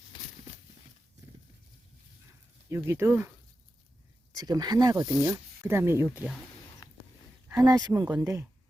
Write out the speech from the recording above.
여기도 지금 하나거든요. 그 다음에 여기요. 하나 심은 건데.